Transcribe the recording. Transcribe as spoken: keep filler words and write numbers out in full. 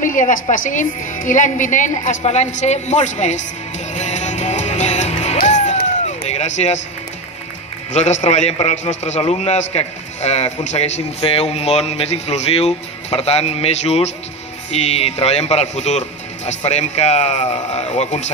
Família d'Espasim i l'any vinent esperem ser molts més. Bé, gràcies. Nosaltres treballem per als nostres alumnes que eh, aconsegueixin fer un món més inclusiu, per tant, més just, i treballem per al futur. Esperem que eh, ho aconseguim.